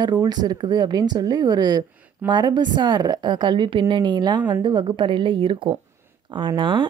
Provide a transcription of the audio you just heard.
Rules இருக்குது அப்படின்னு சொல்லி ஒரு மரபுசார் கல்வி பின்னணியெலாம் வந்து வகுப்பறையில் இருக்கும். ஆனால்